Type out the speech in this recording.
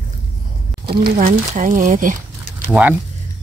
ขมหรือหวาน ขายไงแท้ หวาน